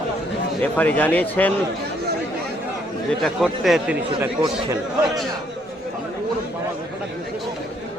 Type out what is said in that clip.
Referee জানিয়েছেন যেটা করতে তিনি সেটা করছেন।